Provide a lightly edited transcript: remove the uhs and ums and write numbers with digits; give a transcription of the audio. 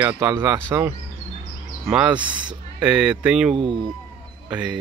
Atualização, mas tem o.